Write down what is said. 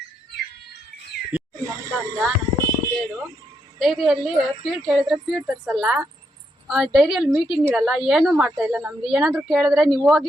ಮಮತಾ ಅಂತ, ನಮ್ಮೂರು ಮುಂಡೇಡು. ಡೈರಿಯಲ್ಲಿ ಫೀಡ್ ಕೇಳಿದ್ರೆ ಫೀಡ್ ತರಿಸಲ್ಲ. ಡೈರಿಯಲ್ಲಿ ಮೀಟಿಂಗ್ ಇರಲ್ಲ, ಏನೂ ಮಾಡ್ತಾ ಇಲ್ಲ. ನಮಗೆ ಏನಾದರೂ ಕೇಳಿದ್ರೆ ನೀವು ಹೋಗಿ.